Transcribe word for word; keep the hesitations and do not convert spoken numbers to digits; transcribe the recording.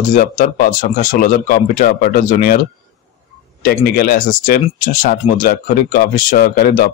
অধিদপ্তর, পদ সংখ্যা ষোলো জন। Computer operator, junior technical assistant, ষাট মুদ্রাক্ষরিক, অফিস সহকারী।